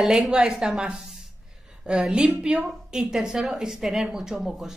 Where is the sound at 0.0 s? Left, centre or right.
Centre.